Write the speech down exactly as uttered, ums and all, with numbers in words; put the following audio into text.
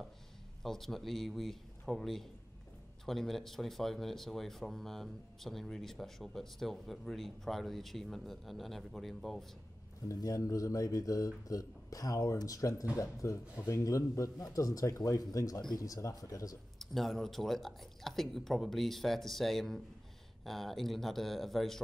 Ultimately, we probably twenty minutes, twenty-five minutes away from um, something really special, but still really proud of the achievement that, and, and everybody involved. And in the end, was it maybe the, the power and strength and depth of, of England? But that doesn't take away from things like beating South Africa, does it? No, not at all. I, I think it probably is fair to say um, uh, England had a, a very strong